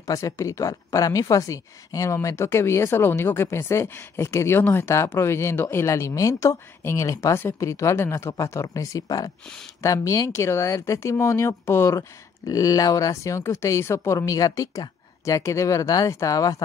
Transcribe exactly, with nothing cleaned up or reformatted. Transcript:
Espacio espiritual. Para mí fue así. En el momento que vi eso, lo único que pensé es que Dios nos estaba proveyendo el alimento en el espacio espiritual de nuestro pastor principal. También quiero dar el testimonio por la oración que usted hizo por mi gatica, ya que de verdad estaba bastante